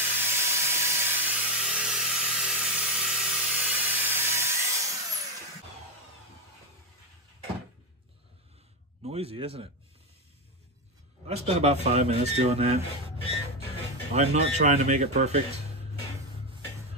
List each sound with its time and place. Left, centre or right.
0.2 s a sound: centre
9.0 s speech: right
11.2 s speech: right
14.1 s speech: right